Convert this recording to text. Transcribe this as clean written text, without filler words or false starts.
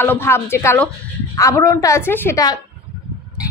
ভাব, যে কালো আবরণটা আছে সেটা।